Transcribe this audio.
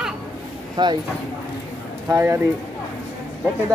Hi. Hi, Adi. Let me.